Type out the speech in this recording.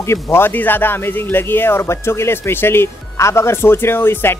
कि बहुत ही ज़्यादा अमेजिंग लगी है। और बच्चों के लिए स्पेशली आप अगर सोच रहे हो इस।